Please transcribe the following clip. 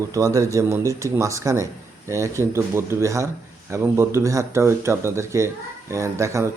তোমাদের যে মন্দির ঠিক মাঝখানে কিন্তু বৌদ্ধবিহার, এবং বৌদ্ধবিহারটাও একটু আপনাদেরকে দেখানোর।